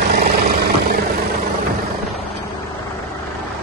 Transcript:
(no speech)